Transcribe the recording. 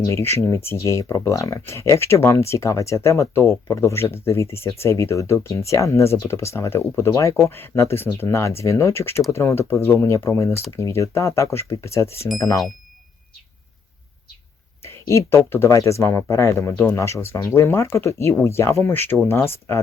Рішеннями цієї проблеми. Якщо вам цікава ця тема, то продовжуйте дивитися це відео до кінця. Не забудьте поставити уподобайку, натиснути на дзвіночок, щоб отримати повідомлення про мої наступні відео, та також підписатися на канал. І тобто давайте з вами перейдемо до нашого з вами Play Market і уявимо, що у нас